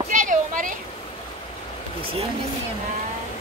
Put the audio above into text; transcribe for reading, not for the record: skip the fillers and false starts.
¿Qué año, Mari? Diciembre.